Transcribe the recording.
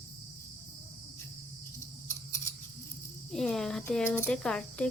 এক হাতে এক হাতে কাটতে।